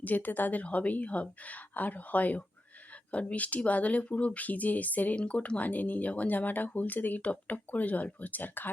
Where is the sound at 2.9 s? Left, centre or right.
Centre.